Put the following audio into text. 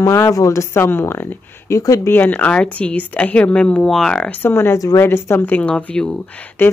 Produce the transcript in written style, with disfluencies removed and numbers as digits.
Marveled someone. You could be an artist. I hear memoir. Someone has read something of you. They've